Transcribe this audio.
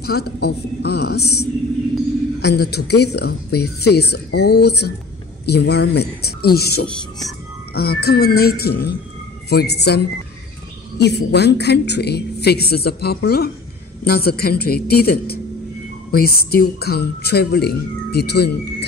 Part of us, and together we face all the environment issues. Culminating, for example, if one country fixes the problem, another country didn't, we still can traveling between.